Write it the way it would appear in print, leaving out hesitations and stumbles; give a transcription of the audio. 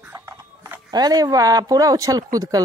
अरे वाह, पूरा उछल कूद कर।